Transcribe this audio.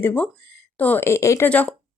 দেব। তো এইটা যখন